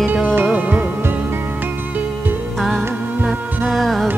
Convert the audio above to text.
どあなた。